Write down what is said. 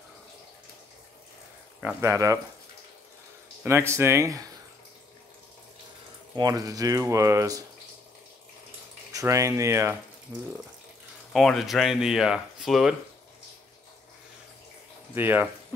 Got that up. The next thing I wanted to do was drain the fluid. The